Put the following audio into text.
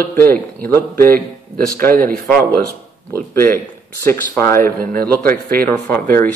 Looked big. He looked big. This guy that he fought was big, 6'5", and it looked like Fedor fought very